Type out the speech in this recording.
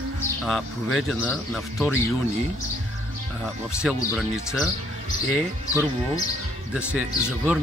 Проведена на 2 юни в село Браница, е първо да се завърне.